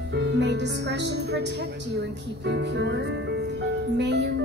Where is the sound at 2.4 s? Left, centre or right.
Right.